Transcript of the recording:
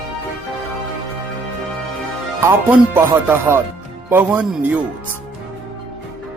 आपण पाहत आहात पवन न्यूज.